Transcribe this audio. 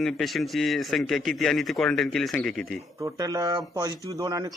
पेशंटची संख्या किती आणि ती क्वारंटाईन केली संख्या किती? टोटल पॉझिटिव्ह 2 आणि.